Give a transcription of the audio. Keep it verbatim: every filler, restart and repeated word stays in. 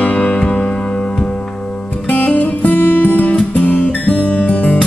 (no speech)